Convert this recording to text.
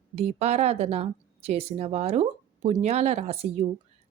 దీపారాధన చేసిన వారు పుణ్యాల రాశియు.